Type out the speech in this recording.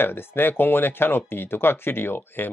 はですね、今後ね、キャノピーとかキュリオ、